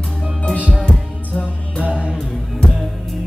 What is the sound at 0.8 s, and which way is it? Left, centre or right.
Music, left.